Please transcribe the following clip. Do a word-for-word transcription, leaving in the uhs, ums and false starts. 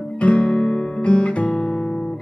(no speech)